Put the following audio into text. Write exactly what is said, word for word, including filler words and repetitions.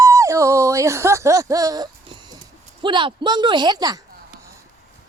ยโอ้ย พูดอ่ะเบิ่งดูเฮ็ดน่ะ